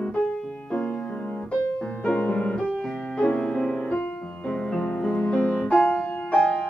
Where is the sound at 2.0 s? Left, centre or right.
Left.